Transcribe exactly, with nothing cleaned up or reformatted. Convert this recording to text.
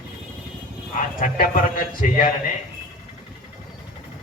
ఆ చట్టపరంగా చేయాలనే.